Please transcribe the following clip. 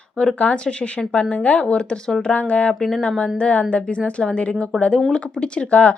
ஒரு கான்சன்ட்ரேஷன் பண்ணுங்கள். ஒருத்தர் சொல்கிறாங்க அப்படின்னு நம்ம வந்து அந்த பிஸ்னஸில் வந்து இறங்கக்கூடாது. உங்களுக்கு பிடிச்சிருக்கா?